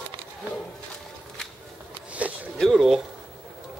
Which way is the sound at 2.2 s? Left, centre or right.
Centre.